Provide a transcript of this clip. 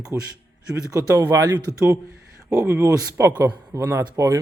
Kurz. Żeby tylko to uwalił, to tu by było spoko, bo nawet powiem.